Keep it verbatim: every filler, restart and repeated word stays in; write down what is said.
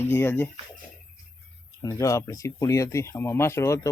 ગઈ આજે. અને જો આપણે ચીકુડી હતી, આમાં માસડો હતો.